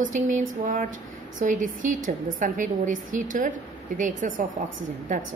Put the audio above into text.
Roasting means what? So it is heated. The sulphide ore is heated with the excess of oxygen. That's all.